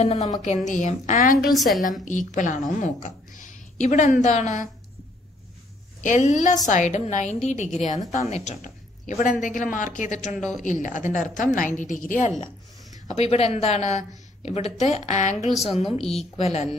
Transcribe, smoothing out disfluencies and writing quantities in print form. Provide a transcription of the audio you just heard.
തന്നെ നമുക്ക് എന്ത് ചെയ്യാം? ആംഗിൾസ് എല്ലാം ഈക്വൽ ആണോ എന്ന് നോക്കാം. ഇവിടെ എന്താണ്? എല്ലാ സൈഡും 90 ഡിഗ്രിയാണ് തന്നിട്ടുണ്ട്. ഇവിടെ എന്തെങ്കിലും മാർക്ക് ചെയ്തിട്ടുണ്ടോ? ഇല്ല. അതിന്റെ അർത്ഥം 90 ഡിഗ്രി അല്ല. അപ്പൊ ഇവിടെ എന്താണ്? ഇവിടുത്തെ ആംഗിൾസ് ഒന്നും ഈക്വൽ അല്ല.